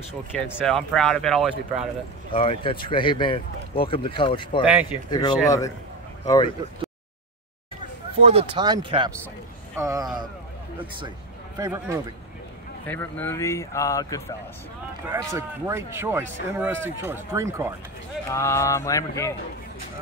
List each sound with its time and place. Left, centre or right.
0.3 s speech: centre
2.3 s speech: left
8.2 s speech: right
11.5 s speech: centre
12.8 s speech: centre
15.0 s speech: centre
18.3 s speech: centre